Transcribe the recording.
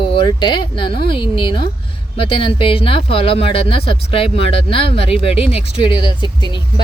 ಹೊರಟೆ ನಾನು. ಇನ್ನೇನು ಮತ್ತು ನನ್ನ ಪೇಜ್ನ ಫಾಲೋ ಮಾಡೋದನ್ನ, ಸಬ್ಸ್ಕ್ರೈಬ್ ಮಾಡೋದನ್ನ ಮರಿಬೇಡಿ. ನೆಕ್ಸ್ಟ್ ವೀಡಿಯೋದಲ್ಲಿ ಸಿಗ್ತೀನಿ.